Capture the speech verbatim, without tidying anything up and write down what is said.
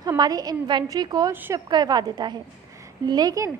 हमारी इन्वेंट्री को शिप करवा देता है। लेकिन।